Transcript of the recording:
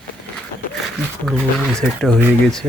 কি করবো, এই সাইডটা হয়ে গেছে।